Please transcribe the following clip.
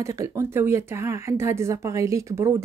الأنثوية تاعها عندها des appareils اللي يكبروا.